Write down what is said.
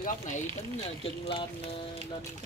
Gốc này tính chân lên.